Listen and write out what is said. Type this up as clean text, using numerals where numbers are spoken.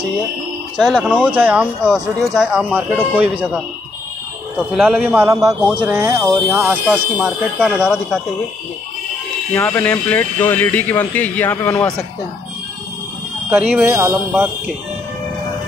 चाहिए, चाहे लखनऊ हो, चाहे आम सिटी हो, चाहे आम मार्केट हो, कोई भी जगह। तो फिलहाल अभी हम आलमबाग पहुंच रहे हैं और यहाँ आसपास की मार्केट का नज़ारा दिखाते हुए, यहाँ पे नेम प्लेट जो LED की बनती है ये यहाँ पे बनवा सकते हैं, करीब है आलमबाग के।